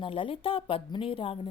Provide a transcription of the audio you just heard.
Lalitha Padmini Ragini.